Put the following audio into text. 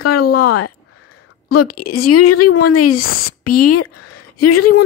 Got a lot. Look, it's usually when they speed. Usually when